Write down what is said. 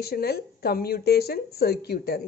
Commutation circuitry.